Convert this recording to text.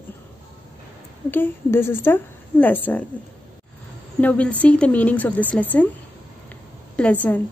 Okay, this is the lesson. Now we'll see the meanings of this lesson. Pleasant.